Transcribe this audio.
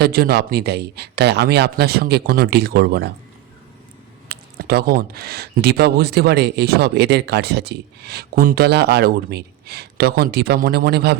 জন্য আপনি দায়ী, তাই আমি আপনার সঙ্গে কোনো ডিল করব না। তখন দীপা বুঝতে পারে এইসব এদের কারসাজি, কুন্তলা আর উর্মির। তখন দীপা মনে মনে ভাবে।